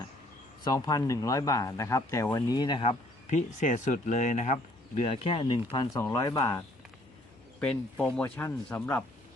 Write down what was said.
2,100 บาทนะครับ แต่วันนี้นะครับพิเศษสุดเลยนะครับ เหลือแค่ 1,200 บาท เป็นโปรโมชั่นสำหรับ